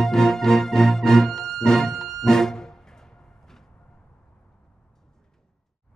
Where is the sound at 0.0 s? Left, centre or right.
Centre.